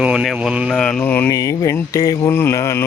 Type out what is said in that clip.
ఉన్నాను, నీ వెంటే ఉన్నాను.